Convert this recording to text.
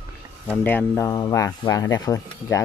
Còn đen đo vàng, vàng đẹp hơn, giá.